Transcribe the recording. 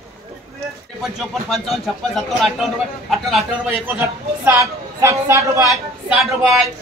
53, 54, 55, 56, 57, 58 रुपये, 58, 58 रुपये, 59, 60, 60, 60 रुपये, 60 रुपये.